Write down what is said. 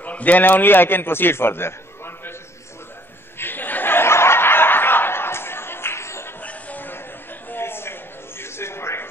Then only I can proceed further. One question before that. You said, for